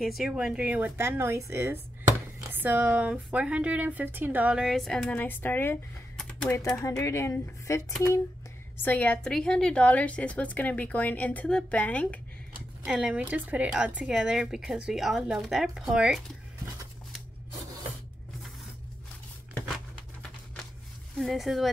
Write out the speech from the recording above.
In case you're wondering what that noise is. So $415, and then I started with 115. So yeah, $300 is what's going to be going into the bank. And let me just put it all together because we all love that part. And this is what